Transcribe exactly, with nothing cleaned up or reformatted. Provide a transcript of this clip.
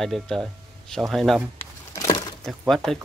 Được rồi, sau hai năm chắc vết hết.